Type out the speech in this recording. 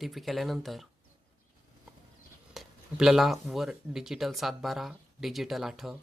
TP केल्यानंतर आपल्याला वर डिजिटल 7/12, डिजिटल 8.